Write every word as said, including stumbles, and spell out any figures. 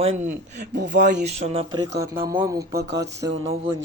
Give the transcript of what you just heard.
Мен- Буває, що, наприклад, на моєму П К це оновлення.